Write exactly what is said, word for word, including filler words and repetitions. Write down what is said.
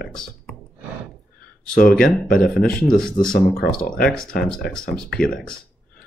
X. So again, by definition, this is the sum across all x times x times p of x.